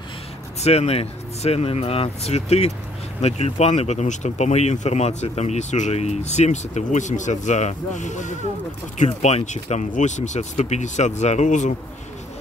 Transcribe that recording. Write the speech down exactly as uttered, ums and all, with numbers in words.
Цены, цены на цветы, на тюльпаны, потому что, по моей информации, там есть уже и семьдесят, и восемьдесят за тюльпанчик, там восемьдесят, сто пятьдесят за розу.